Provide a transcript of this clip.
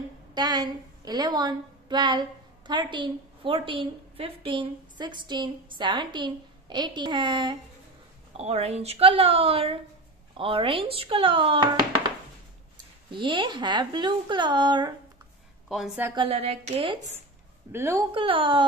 10, 11, 12, 13, 14, 15, 16, 17, 18 है। Orange colour, orange colour. ये है ब्लू कलर। कौन सा कलर है kids? Blue colour.